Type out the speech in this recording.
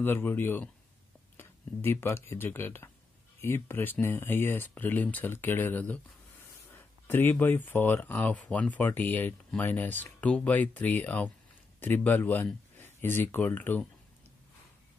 Another video, Deepak Educator. ಈ ಪ್ರಶ್ನೆ IAS ಪ್ರಿಲಿಮ್ಸಲ್ಲಿ ಕೇಳಿರೋದು. 3/4 of 148 minus 2/3 of 111 is equal to.